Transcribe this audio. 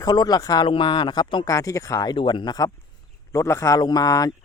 เขาลดราคาลงมานะครับ ต้องการที่จะขายด่วนนะครับ ลดราคาลงมา